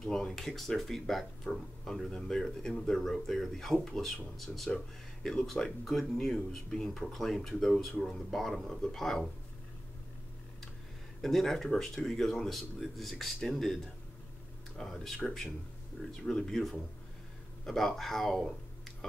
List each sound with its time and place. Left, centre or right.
0.0 s speech: centre
11.1 s speech: centre
14.8 s speech: centre